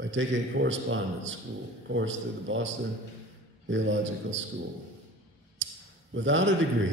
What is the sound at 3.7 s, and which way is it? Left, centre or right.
Speech, right.